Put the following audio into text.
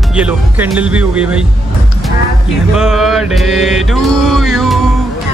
ये लो कैंडल भी हो गई भाई। Birthday to you.